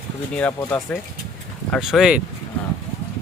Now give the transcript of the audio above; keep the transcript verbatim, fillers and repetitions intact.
খুবই নিরাপদ আছে। আর শহীদ। হ্যাঁ।